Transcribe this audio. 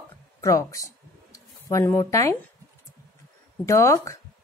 Crocs. One more time. Dog.